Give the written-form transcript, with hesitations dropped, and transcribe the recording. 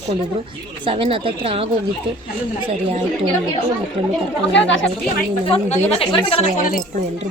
ಕೊಂಡಿದ್ರು. 7 ಹತ್ತತ್ರ ಆಗೋಗಿತ್ತು. ಸರಿ ಆಯಿತು ಅಂದ್ಬಿಟ್ಟು ಮಕ್ಕಳನ್ನು ಕರ್ಕೊಂಡು ಹೋದೆ. ಅಲ್ಲಿ ನನ್ನ ಬೇರೆ ಫ್ರೆಂಡ್ಸು, ಅವ್ರ ಮಕ್ಕಳು ಎಲ್ಲರೂ.